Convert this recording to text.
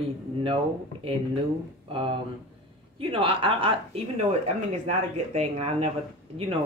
Know and knew. You know, I even though, I mean, it's not a good thing, and I never, you know,